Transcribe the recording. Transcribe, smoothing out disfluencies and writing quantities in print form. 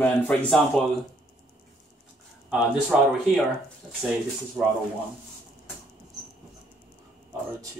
And for example, this router here, let's say this is router 1, router 2.